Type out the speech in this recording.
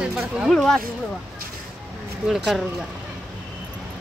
बुढ़वा बुढ़वा कर।